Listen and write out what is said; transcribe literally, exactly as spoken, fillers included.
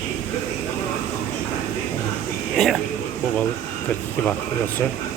Bu balık kırk iki baht kilosu.